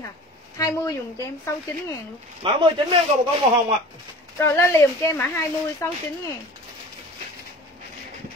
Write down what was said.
20 dùng cho em 69.000 luôn. Mã 19 em còn một con màu hồng ạ. Rồi lên liền cho em mã 20 69.000.